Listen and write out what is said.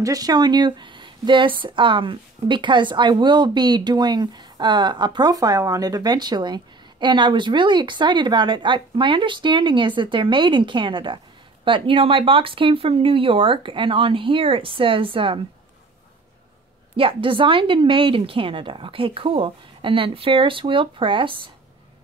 Just showing you this because I will be doing a profile on it eventually. And I was really excited about it. My understanding is that they're made in Canada. But, you know, my box came from New York, and on here it says, yeah, designed and made in Canada. Okay, cool. And then Ferris Wheel Press.